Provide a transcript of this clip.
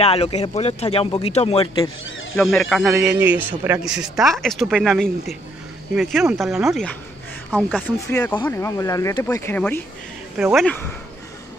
Lo que es el pueblo está ya un poquito muerte, los mercados navideños y eso, pero aquí se está estupendamente. Y me quiero montar la noria, aunque hace un frío de cojones, vamos, la noria te puedes querer morir, pero bueno.